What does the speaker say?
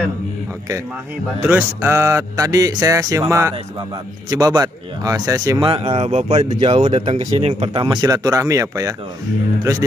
Oke. Terus tadi saya simak Cibabat. Iya. Oh, saya simak Bapak jauh datang ke sini yang pertama silaturahmi ya Pak ya. Betul. Terus di